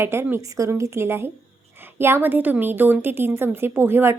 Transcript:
Batter mix करून घेतलेलं आहे. यामध्ये तुम्ही 2 ते 3 चमचे पोहे वाटून.